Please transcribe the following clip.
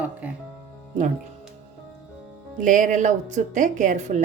Okay. ನೋಡಿ, layer ಎಲ್ಲ ಉಚ್ಚುತ್ತೆ, careful.